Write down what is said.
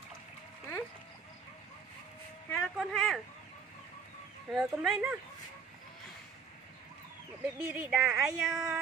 ហែលកូនហែលកុំលេងណា Baby Rida អាយ។